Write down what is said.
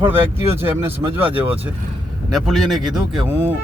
વ્યક્તિઓ છે એમને સમજવા જેવો છે. નેપોલિયને કીધું કે હું